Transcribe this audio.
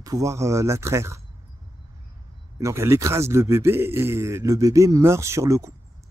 Pouvoir la traire. Et donc elle écrase le bébé et le bébé meurt sur le coup.